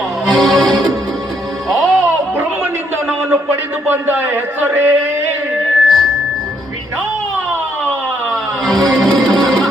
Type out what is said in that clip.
ಆ ಬ್ರಹ್ಮನಿಂದ ನಾನು ಪಡೆದು ಬಂದ ಹೆಸರೇ ವಿನಾ.